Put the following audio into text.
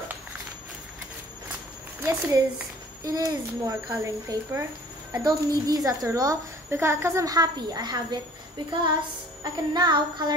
Yes, it is. It is more coloring paper. I don't need these after all because I'm happy I have it, because I can now color.